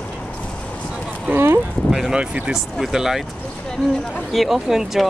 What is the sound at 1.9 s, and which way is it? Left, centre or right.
Speech, centre.